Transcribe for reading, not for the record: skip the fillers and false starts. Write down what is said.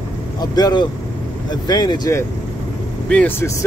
A better advantage at being successful.